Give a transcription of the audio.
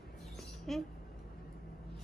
응.